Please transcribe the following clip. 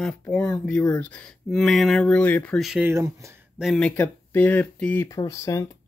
My foreign viewers, man, I really appreciate them. They make up 50%